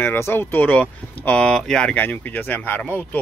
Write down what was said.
Erről az autóról. A járgányunk ugye az M3 autó.